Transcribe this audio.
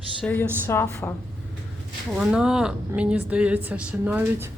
Ще є шафа. Вона, мені здається, що навіть.